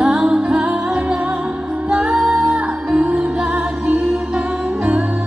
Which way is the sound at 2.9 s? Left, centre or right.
Centre.